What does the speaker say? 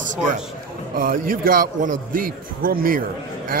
Of course. Yeah. You've got one of the premier